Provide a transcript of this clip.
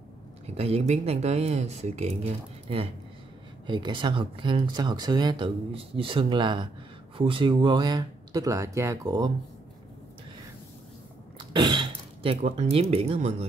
Hiện tại diễn biến đang tới sự kiện đây này. Thì kẻ săn thực sư ha, tự xưng là Fushiguro ha, tức là cha của anh nhím biển á mọi người.